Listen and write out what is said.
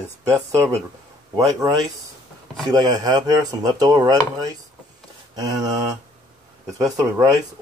It's best served with white rice. See, like I have here, some leftover white rice. And it's best served with rice.